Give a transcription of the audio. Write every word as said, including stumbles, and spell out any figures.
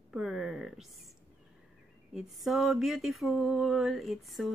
Purse. It's so beautiful. It's so